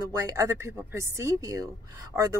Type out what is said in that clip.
The way other people perceive you or the